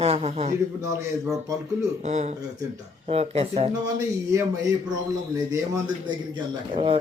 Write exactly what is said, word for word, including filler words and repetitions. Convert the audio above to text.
జీడిపప్పు నాలుగైదు పలుకులు ఆ, తింటాను. Okay sir. తినడం వల్ల ఏం ఏ ప్రాబ్లం లేదు, ఏ మందుల దగ్గరికి వెళ్ళక.